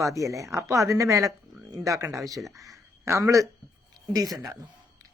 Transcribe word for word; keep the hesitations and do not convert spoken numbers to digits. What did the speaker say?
വാദിയല്ലേ, അപ്പോൾ അതിന്റെ മേലെ ഇതാക്കേണ്ട ആവശ്യമില്ല. നമ്മൾ ഡീസന്റാണ്.